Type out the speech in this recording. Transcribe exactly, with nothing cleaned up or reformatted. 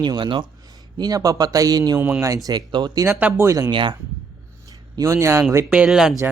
Yung ano, hindi niya papatayin yung mga insekto. Tinataboy lang niya. Yun yung repellent siya.